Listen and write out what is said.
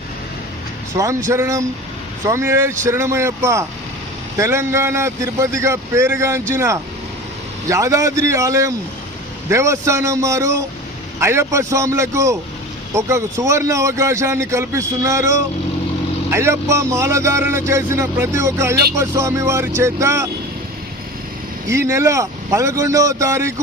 స్వామి శరణం, స్వామి శరణమయ్యప్ప. తెలంగాణ తిరుపతిగా పేరుగాంచిన యాదాద్రి ఆలయం దేవస్థానం వారు అయ్యప్ప స్వాములకు ఒక సువర్ణ అవకాశాన్ని కల్పిస్తున్నారు. అయ్యప్ప మాలధారణ చేసిన ప్రతి ఒక్క అయ్యప్ప స్వామి వారి చేత ఈ నెల 11వ తారీఖు.